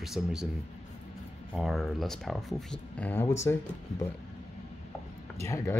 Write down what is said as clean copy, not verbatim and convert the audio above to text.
For some reason are less powerful, I would say. But yeah, guys.